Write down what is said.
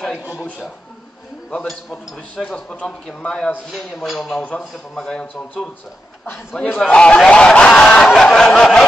I Kubusia. Wobec powyższego z początkiem maja zmienię moją małżonkę pomagającą córce. Ponieważ...